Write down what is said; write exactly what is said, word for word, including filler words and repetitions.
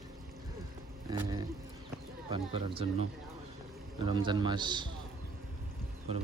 পান করার জন্য রমজান মাস।